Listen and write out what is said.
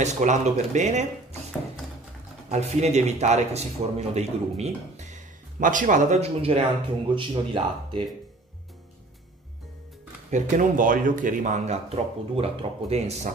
Mescolando per bene al fine di evitare che si formino dei grumi, ma ci vado ad aggiungere anche un goccino di latte perché non voglio che rimanga troppo dura, troppo densa.